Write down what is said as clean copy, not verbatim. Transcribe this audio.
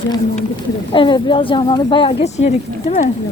Evet, biraz canlandı. Bayağı geç yedik, değil mi?